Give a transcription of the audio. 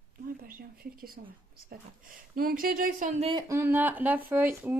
Ouais, bah j'ai un fil qui s'en va, c'est pas grave. Donc chez Joy Sunday, on a la feuille où